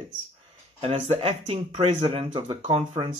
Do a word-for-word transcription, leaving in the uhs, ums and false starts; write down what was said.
And as the acting president of the Conference.